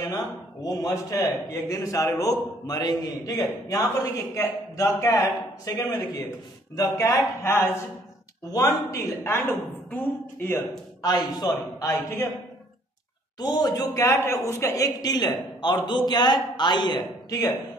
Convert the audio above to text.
ना वो मस्ट है कि एक दिन सारे लोग मरेंगे, ठीक है। यहाँ पर देखिए the cat, second में देखिए the cat has one tail and two ear eye, sorry eye, ठीक है। तो जो कैट है उसका एक टेल है और दो क्या है, आई है, ठीक है।